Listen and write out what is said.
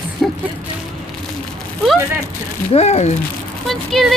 Da. Un schelet.